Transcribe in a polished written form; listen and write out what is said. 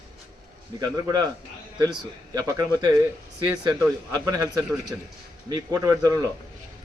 మీకు అందరూ కూడా తెలుసు. ఆ పక్కన పోతే CH centre, urban health centre వచ్చింది మీ కూటమి.